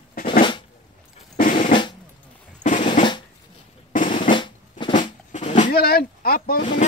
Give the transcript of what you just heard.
Hier, ab.